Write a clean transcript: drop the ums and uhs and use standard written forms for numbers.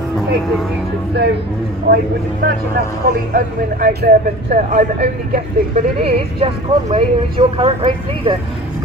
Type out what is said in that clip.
Caitlin Newton. So I would imagine that's Holly Unwin out there, but I'm only guessing. But it is Jess Conway who is your current race leader.